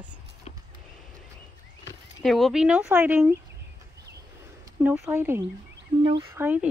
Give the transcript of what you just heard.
There will be no fighting. No fighting. No fighting.